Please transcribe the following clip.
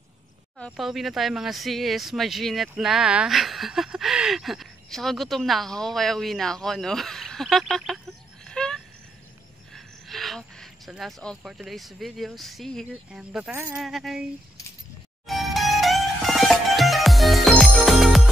Pauwi na tayo mga sis, majinet na. Tsaka gutom na ako, kaya uwi na ako, no? So that's all for today's video. See you and bye-bye!